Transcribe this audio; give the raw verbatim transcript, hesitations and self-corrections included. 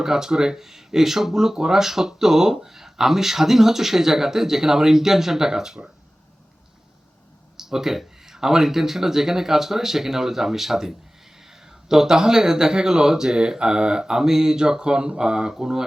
কাজ করে। এইসবগুলো করা সত্ত্বেও আমি স্বাধীন হচ্ছে সেই জায়গাতে যেখানে আমার ইন্টেনশনটা কাজ করে। ওকে, আমার ইন্টেনশনটা যেখানে কাজ করে সেখানে হলো যে আমি স্বাধীন। তো তাহলে দেখা গেল যে আমি যখন কোনো।